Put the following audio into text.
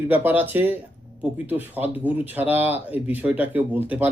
ব্যাপার আছে, প্রকৃত সদ্গুরু ছাড়া এই বিষয়টা কেউ বলতে পারবে।